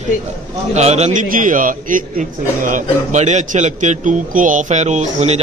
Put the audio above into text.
रणदीप जी, एक बड़े अच्छे लगते हैं 2 को ऑफ एयर होने।